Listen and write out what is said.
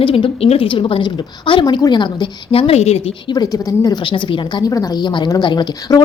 മിനിറ്റും ഇങ്ങോട്ട് തിരിച്ച് വരുമ്പോൾ 15 മിനിറ്റും അരമണിക്കൂർ ഞാൻ നടന്നു. ഞങ്ങൾ ഏരിയയിലെത്തി. ഇവിടെ എത്തിയപ്പോൾ തന്നെ ഒരു ഫ്രഷ്നെസ് ഫീലാണ്. കാരണം ഇവിടെ നിറയെ മരങ്ങളും കാര്യങ്ങളൊക്കെ.